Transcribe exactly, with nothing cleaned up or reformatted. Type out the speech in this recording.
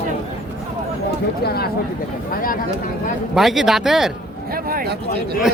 ভাই কি দাঁতের?